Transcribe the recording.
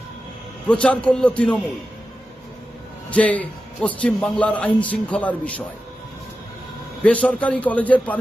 প্রচার করল তৃণমূল যে পশ্চিম বাংলার আইন শৃঙ্খলার বিষয়, বেসরকারি কলেজের।